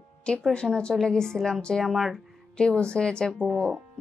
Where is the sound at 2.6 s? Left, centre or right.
Centre.